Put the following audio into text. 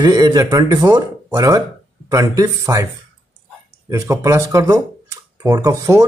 3 8 24 1 25, इसको प्लस कर दो, 4 का 4।